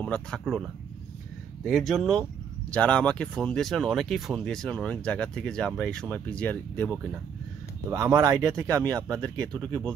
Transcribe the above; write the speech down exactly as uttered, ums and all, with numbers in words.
থাকলো না। তো এর জন্য যারা আমাকে ফোন দিয়েছিলেন, অনেকেই ফোন দিয়েছিলেন অনেক জায়গা থেকে যে আমরা এই সময় পিজিআর দেবো কিনা। তবে আমার আইডিয়া থেকে আমি আপনাদেরকে এতটুকুই বলতে।